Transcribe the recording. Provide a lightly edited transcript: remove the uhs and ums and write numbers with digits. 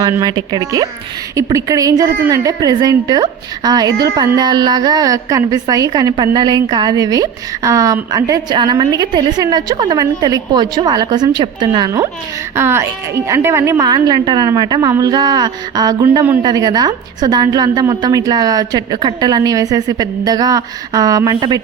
అనమాట ఇక్కడికి. ఇప్పుడు ఇక్కడ ఏం జరుగుతుందంటే ప్రెసెంట్ ఎద్దుల పందాల్లాగా కనిపిస్తాయి, కానీ పందాలు ఏం కాదు ఇవి. అంటే చాలా మందికి తెలిసి ఉండొచ్చు, కొంతమందికి తెలియకపోవచ్చు, వాళ్ళ కోసం చెప్తున్నాను. అంటే ఇవన్నీ మాన్లు అంటారు అనమాట. మామూలుగా గుండం ఉంటుంది కదా, సో దాంట్లో అంతా మొత్తం ఇట్లా కట్టెలన్నీ వేసేసి పెద్దగా మంట.